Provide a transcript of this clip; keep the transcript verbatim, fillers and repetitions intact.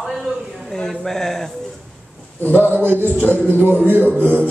Amen. And by the way, this church has been doing real good.